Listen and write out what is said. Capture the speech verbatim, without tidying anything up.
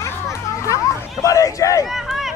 Come on, A J!